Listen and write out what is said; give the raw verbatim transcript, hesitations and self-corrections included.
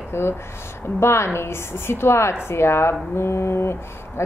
Că banii, situația,